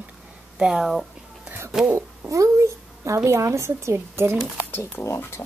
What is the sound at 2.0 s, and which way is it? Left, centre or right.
Speech, right.